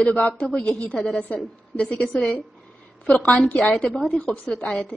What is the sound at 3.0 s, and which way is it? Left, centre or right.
Speech, centre.